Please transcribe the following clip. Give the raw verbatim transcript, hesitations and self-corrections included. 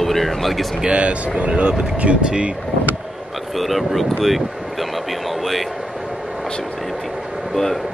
Over there. I'm about to get some gas, filling it up at the Q T. About to fill it up real quick. Then I'm about to be on my way. My shit was empty. But